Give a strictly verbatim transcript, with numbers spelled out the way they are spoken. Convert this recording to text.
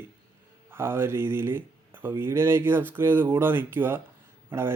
ആ ഒരു രീതിയിൽ. അപ്പോൾ video like subscribe ചെയ്ത് കൂടെ നിൽക്കുക. നമ്മുടെ.